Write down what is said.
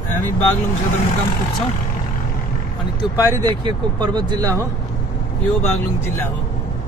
हामी बागलुङ सदरमुकाम पुग्छौँ। अनि त्यो पारी देखिएको पर्वत जिल्ला हो, यो बागलुङ जिल्ला हो।